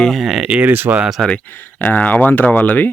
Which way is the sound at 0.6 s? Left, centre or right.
Right.